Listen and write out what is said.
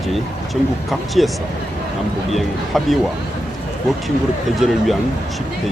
전국 각지에서 남북이행 합의와 워킹그룹 해제를 위한 집회.